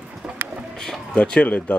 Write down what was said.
Dar ce le dați?